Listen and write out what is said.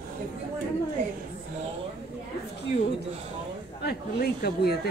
It's cute. Ай, лейка будет.